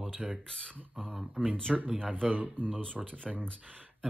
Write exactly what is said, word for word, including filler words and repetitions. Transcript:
Politics. Um, I mean, certainly I vote and those sorts of things. And